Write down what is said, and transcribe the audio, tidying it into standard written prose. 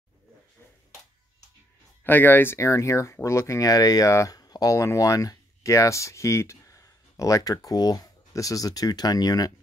Hi guys, Aaron here. We're looking at a all-in-one gas, heat, electric cool. This is a 2-ton unit.